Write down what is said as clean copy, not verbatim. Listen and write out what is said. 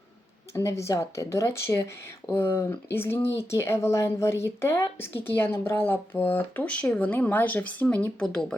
Не взяти. До речі, із лінійки Eveline Varieté, скільки я не брала б туші, вони майже всі мені подобаються.